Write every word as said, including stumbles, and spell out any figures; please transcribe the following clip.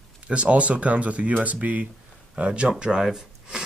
This also comes with a U S B uh, jump drive.